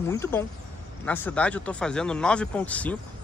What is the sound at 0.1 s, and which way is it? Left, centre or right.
Speech, centre.